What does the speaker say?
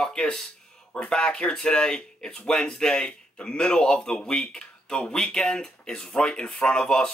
Ruckus. We're back here today. It's Wednesday, the middle of the week. The weekend is right in front of us.